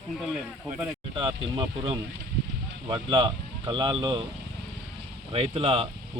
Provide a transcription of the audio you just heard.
తిమ్మాపురం వడ్ల కళ్ళాల్లో రైతుల.